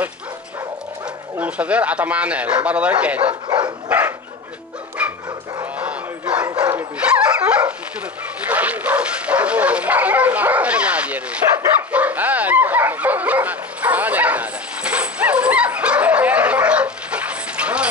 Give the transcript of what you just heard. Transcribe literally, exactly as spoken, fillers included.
Улусадыр атаманы, баралары кэһэтэр.